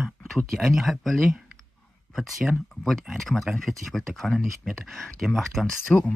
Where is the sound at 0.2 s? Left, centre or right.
Centre.